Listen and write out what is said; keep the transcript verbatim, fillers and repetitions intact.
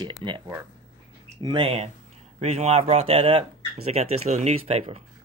Network. Man, reason why I brought that up is I got this little newspaper.